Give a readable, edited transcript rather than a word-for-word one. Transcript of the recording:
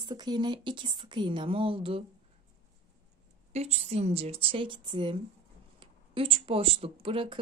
Sık iğne, 2 sık iğnem oldu. 3 zincir çektim. 3 boşluk bırakıp.